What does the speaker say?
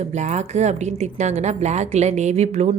Block அப்படின்னு திட்டினாங்கன்னா பிளாக்ல navy ப்ளூன்னு.